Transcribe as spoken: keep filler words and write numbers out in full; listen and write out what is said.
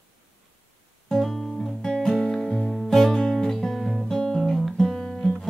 (no speech)